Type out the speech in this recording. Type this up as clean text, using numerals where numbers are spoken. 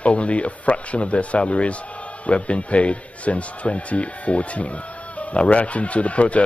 Only a fraction of their salaries have been paid since 2014. Now, reacting to the protest,